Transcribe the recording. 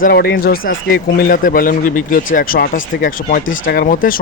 যারা অডিয়েন্স হচ্ছে, আজকে কুমিল্লাতে ব্রয়লার মুরগি বিক্রি হচ্ছে 128 থেকে 135 টাকার মধ্যে।